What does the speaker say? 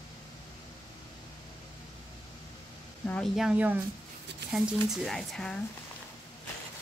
然后一样用餐巾纸来擦。